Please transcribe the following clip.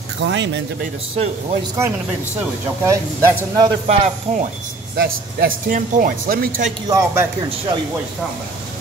Claiming to be the sewage. Well, he's claiming to be the sewage, okay? That's another 5 points. That's 10 points. Let me take you all back here and show you what he's talking about.